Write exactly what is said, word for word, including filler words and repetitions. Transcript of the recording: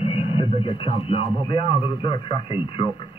The bigger cabs now, but they are, they're, they're a cracking truck.